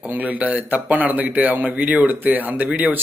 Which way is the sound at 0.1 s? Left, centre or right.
Right.